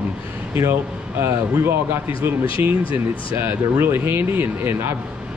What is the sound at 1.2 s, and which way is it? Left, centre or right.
Speech, right.